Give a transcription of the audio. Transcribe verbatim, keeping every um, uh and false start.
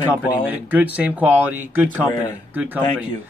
Company, quality. Man. Good, same quality, good company, It's rare. Good company. Thank you.